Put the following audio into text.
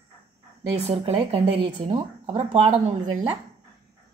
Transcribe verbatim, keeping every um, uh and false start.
உடைய சொற்களை கண்டறிய செய்யணும். அப்புறம் பாடநூல்களில்.